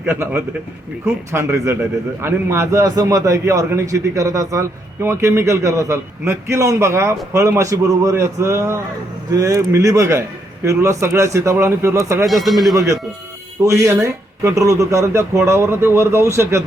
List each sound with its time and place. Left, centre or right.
0.0 s a man's voice: right
2.8 s speech: right
9.3 s speech: right
12.2 s a man's voice: centre
12.7 s speech: right